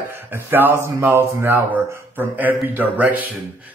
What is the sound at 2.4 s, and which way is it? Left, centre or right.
Speech, right.